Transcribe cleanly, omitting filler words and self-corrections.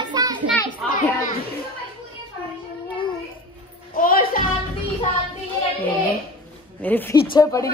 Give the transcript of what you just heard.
ओ शांति शांति, मेरे पीछे पड़ी।